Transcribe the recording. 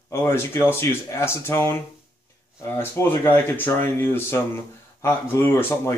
Otherwise, you could also use acetone. I suppose a guy could try and use some hot glue or something like